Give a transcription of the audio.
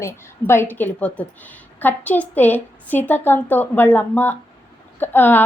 బయటికి వెళ్ళిపోతుంది. కట్ చేస్తే సీతాకాంత్ వాళ్ళ అమ్మ.